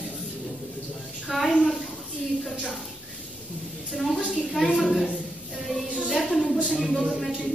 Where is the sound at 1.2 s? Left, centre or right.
Centre.